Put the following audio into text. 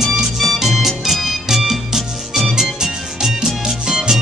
(no speech)